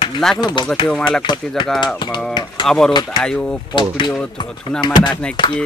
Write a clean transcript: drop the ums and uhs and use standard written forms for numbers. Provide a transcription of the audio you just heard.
लाग्नु भएको थियो, उहाँलाई कति जग्गा अवरोध आयो, पक्रियो, थुनामा राख्ने के।